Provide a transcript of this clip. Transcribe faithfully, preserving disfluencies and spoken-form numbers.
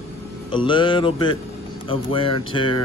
A little bit of wear and tear.